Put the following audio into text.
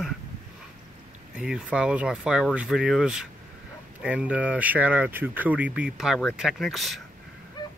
He follows my fireworks videos. And shout out to Cody B Pyrotechnics.